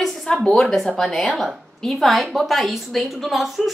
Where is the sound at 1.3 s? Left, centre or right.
Centre.